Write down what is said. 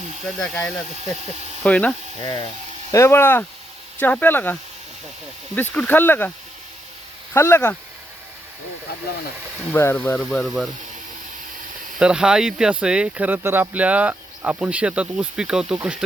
सध्या कायला. होय ना? ए बाळा, चहा प्याला का? बिस्कुट खाल्लं का? खाल्लं का? बर बर बर बर. तर हा इतिहास आहे खरं तर आपल्या. आपण शेतात ऊस पिकवतो, कष्ट.